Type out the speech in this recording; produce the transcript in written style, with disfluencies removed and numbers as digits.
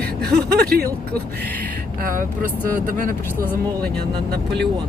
Горілку. Просто до мене прийшло замовлення на Наполеон.